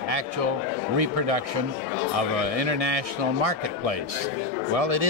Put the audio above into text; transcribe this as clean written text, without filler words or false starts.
Actual reproduction of an international marketplace. Well, it